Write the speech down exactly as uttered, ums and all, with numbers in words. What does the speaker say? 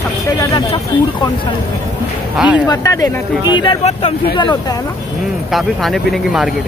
सबसे ज़्यादा अच्छा फूड कौन सा लगता है? हाँ प्लीज बता देना, क्योंकि इधर बहुत कंफ्यूजन होता है ना। हम्म काफ़ी खाने पीने की मार्केट।